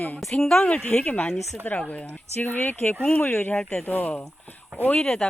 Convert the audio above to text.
생강을 되게 많이 쓰더라고요. 지금 이렇게 국물 요리할 때도 오일에다.